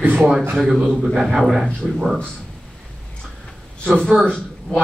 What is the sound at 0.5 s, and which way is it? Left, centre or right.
Speech, centre.